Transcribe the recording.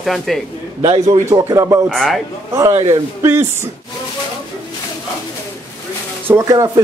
And thing. That is what we're talking about. All right. All right then. Peace. So what kind of fish?